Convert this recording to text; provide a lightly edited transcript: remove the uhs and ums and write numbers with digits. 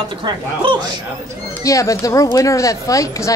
The crack. Yeah, but the real winner of that fight, because I.